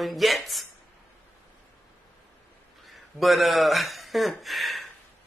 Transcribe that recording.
Yet. But.